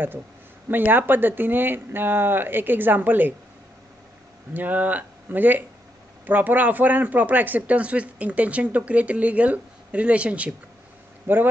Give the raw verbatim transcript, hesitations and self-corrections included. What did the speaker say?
जातो. मग या पद्धतीने एक एक्झाम्पल आहे, म्हणजे proper offer and proper acceptance with intention to create legal relationship, बरोबर.